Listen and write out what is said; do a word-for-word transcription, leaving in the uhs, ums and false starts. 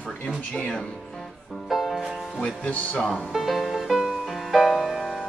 For M G M with this song.